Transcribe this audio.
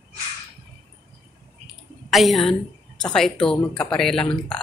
Ayan. Tsaka ito, magkapare lang ng taas.